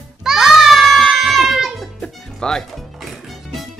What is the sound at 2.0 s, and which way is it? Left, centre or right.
Music, centre.